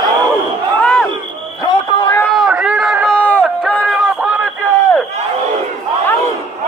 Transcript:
J'entends rien, gilets jaunes, quel est votre métier?